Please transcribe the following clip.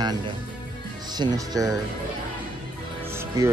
And sinister spirit.